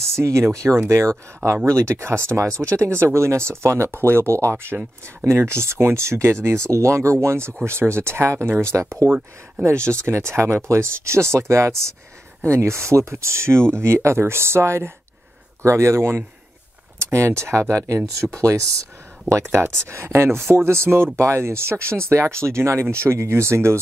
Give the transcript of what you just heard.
See, you know, here and there, really to customize, which I think is a really nice, fun, playable option. And then you're just going to get these longer ones. Of course, there's a tab and there is that port, and that is just going to tab into place just like that. And then you flip to the other side, grab the other one, and tab that into place like that. And for this mode, by the instructions, they actually do not even show you using those.